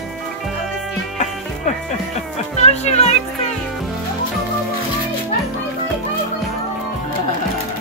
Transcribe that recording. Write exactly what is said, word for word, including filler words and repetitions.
Oh, she likes it.